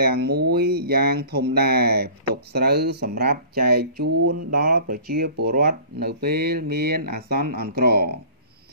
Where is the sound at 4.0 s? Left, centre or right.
Right.